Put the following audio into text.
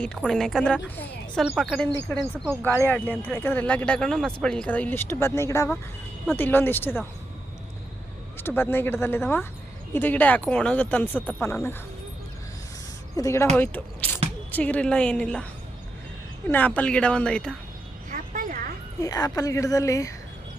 ಇಟ್ಕೊಂಡಿನಿ. ಯಾಕಂದ್ರೆ ಸ್ವಲ್ಪ ಆ ಕಡೆಯಿಂದ ಈ ಕಡೆಯಿಂದ ಸ್ವಲ್ಪ ಗಾಳಿ ಆಡಲಿ ಅಂತ ಹೇಳಿ. ಯಾಕಂದ್ರೆ ಎಲ್ಲ ಗಿಡಗಳನ್ನು ಮಸ್ತ್ ಬೆಳಿಲಿಕ್ಕದ. ಇಲ್ಲಿಷ್ಟು ಬದನೆ ಗಿಡ ಅವ ಮತ್ತು ಇಲ್ಲೊಂದು ಇಷ್ಟಿದಾವೆ. ಇಷ್ಟು ಬದನೆ ಗಿಡದಲ್ಲಿದಾವ. ಇದು ಗಿಡ ಯಾಕೋ ಒಣಗುತ್ತೆ ಅನ್ಸುತ್ತಪ್ಪ ನನಗೆ. ಇದು ಗಿಡ ಹೋಯ್ತು, ಚಿಗುರಿಲ್ಲ, ಏನಿಲ್ಲ. ಇನ್ನು ಆ್ಯಪಲ್ ಗಿಡ ಒಂದು ಐತ. ಈ ಆ್ಯಪಲ್ ಗಿಡದಲ್ಲಿ.